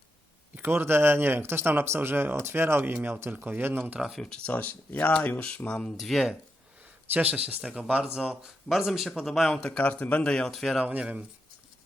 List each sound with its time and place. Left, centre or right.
0.6 s speech: right
4.4 s speech: left
6.0 s speech: centre
7.1 s speech: right
7.6 s speech: centre
8.7 s speech: centre
9.6 s speech: centre
10.5 s speech: centre
10.8 s speech: centre